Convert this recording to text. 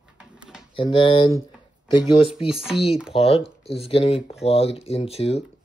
And then the USB-C part is going to be plugged into